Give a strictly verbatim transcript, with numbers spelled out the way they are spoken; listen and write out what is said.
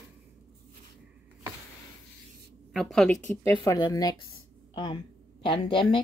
I'll probably keep it for the next um, pandemic.